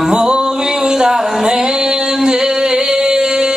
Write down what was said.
Movie without an ending.